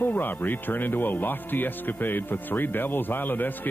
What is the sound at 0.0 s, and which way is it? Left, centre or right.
Speech, left.